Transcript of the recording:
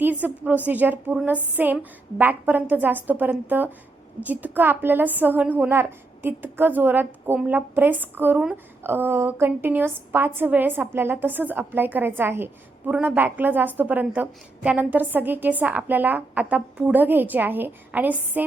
तीच प्रोसिजर पूर्ण सेम बॅकपर्यंत जास्तपर्यंत जितकं आपल्याला सहन होणार तितकं जोरात कोंबला प्रेस करून कंटिन्युअस 5 वेळेस आपल्याला तसंच अप्लाय करायचं आहे पूर्ण बॅकला जास्तपर्यंत. त्यानंतर सगळे केस आपल्याला आता पुढं घ्यायचे आहे आणि सेम.